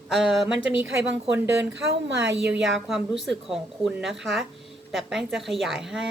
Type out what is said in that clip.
มันจะมีใครบางคนเดินเข้ามาเยียวยาความรู้สึกของคุณนะคะ แต่แป้งจะขยายให้